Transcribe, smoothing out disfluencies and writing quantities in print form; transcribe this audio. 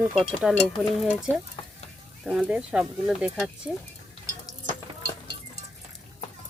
কতটা লোভনীয় হয়েছে, তোমাদের সবগুলো দেখাচ্ছি।